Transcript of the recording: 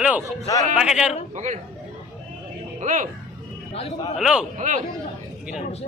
Hello పక్క జరు. Hello hello hello.